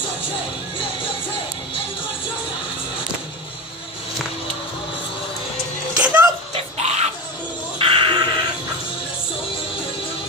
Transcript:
Genau, das.